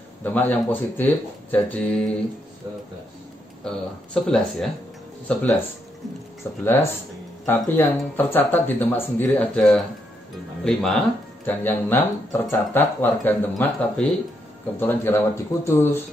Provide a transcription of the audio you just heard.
Demak yang positif jadi 11 ya, 11. Tapi yang tercatat di Demak sendiri ada 5, dan yang 6 tercatat warga Demak tapi kebetulan dirawat di Kudus.